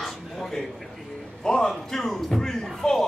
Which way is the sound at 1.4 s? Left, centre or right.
Centre.